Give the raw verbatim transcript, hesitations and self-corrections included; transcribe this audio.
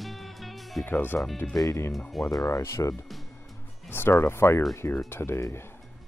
because I'm debating whether I should start a fire here today.